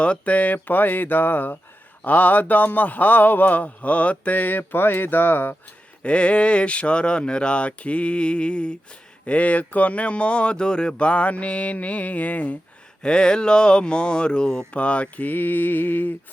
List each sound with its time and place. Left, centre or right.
0.0 s a man's voice: left
6.0 s speech: left
13.0 s a man's voice: centre; by 16.1 s left